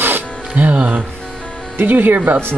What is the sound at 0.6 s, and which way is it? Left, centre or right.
Speech, right.